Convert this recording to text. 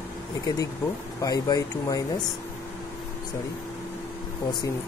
একে লিখবো pi by two minus, sorry, cos.